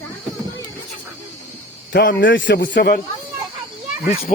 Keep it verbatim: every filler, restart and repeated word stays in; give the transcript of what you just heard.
Tamam neyse bu sefer biz.